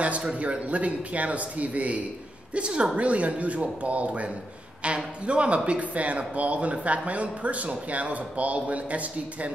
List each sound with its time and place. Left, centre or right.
0.4 s a woman's voice: right